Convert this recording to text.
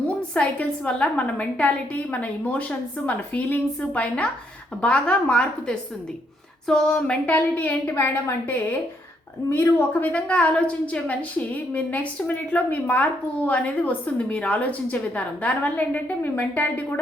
Moon cycles వల్ల మన mentality, మన ఇమోషన్స్, మన ఫీలింగ్స్ పైన బాగా మార్పు తెస్తుంది. సో మెంటాలిటీ ఏంటి మేడం అంటే, మీరు ఒక విధంగా ఆలోచించే మనిషి మీరు నెక్స్ట్ మినిట్లో మీ మార్పు అనేది వస్తుంది, మీరు ఆలోచించే విధానం. దానివల్ల ఏంటంటే మీ మెంటాలిటీ కూడా.